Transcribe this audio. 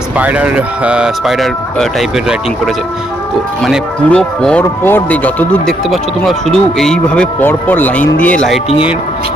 Spider টাইপের lighting করেছে। তো মানে পুরো পর পর যতদূর দেখতে পাচ্ছ তোমরা, শুধু এইভাবে পর পর লাইন দিয়ে লাইটিংয়ের।